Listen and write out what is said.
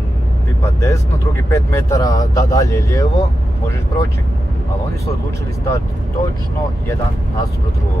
pipa desno, drugi 5 metara dalje lijevo, možeš proći. Ali oni su odlučili stati točno jedan nasuprot drugog.